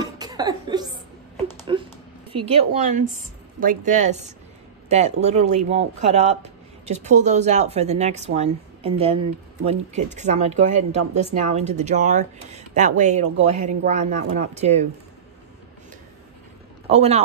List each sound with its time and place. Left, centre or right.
0.0 s cough: centre
1.6 s a sound: centre
2.3 s speech: centre
16.9 s speech: right